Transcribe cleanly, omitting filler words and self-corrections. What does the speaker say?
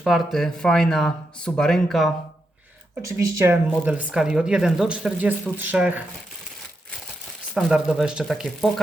Czwarty, fajna subarynka. Oczywiście model w skali od 1 do 43. Standardowe jeszcze takie.